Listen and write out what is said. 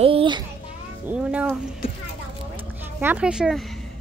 You know, not pretty sure.